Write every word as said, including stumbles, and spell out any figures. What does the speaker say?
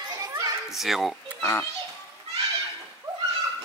zéro, un.